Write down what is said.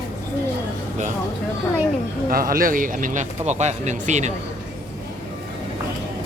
ฟรีหนึ่ง เหรอ ทำไมหนึ่งฟรี เอาเลือกอีกอันหนึงแล้วเขาบอกว่าหนึ่งฟรีหนึ่ง